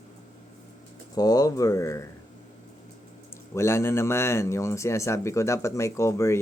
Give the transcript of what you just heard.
Cover. Wala na naman. Yung sinasabi ko, dapat may cover.